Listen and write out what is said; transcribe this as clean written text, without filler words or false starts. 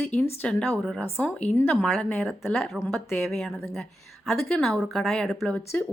இன்ஸ்டண்ட்டாக ஒரு ரசம் இந்த மழை நேரத்தில் ரொம்ப தேவையானதுங்க. அதுக்கு நான் ஒரு கடாய் அடுப்பில் வச்சு.